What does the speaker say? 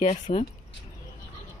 Gas.